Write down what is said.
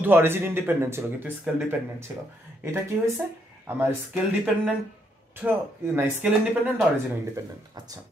Origin independent ছিল, কিন্তু scale dependent ছিল। এটা কি হয়েছে? আমার স্কেল ডিপেন্ডেন্ট না, scale independent, origin independent. আচ্ছা।